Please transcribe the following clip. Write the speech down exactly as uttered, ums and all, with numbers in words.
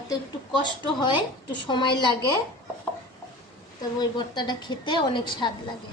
তো একটু কষ্ট হয়, একটু সময় লাগে, তবে ওই ভর্তাটা খেতে অনেক স্বাদ লাগে।